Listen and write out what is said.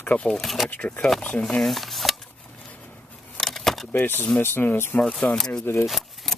A couple extra cups in here. The base is missing and it's marked on here that it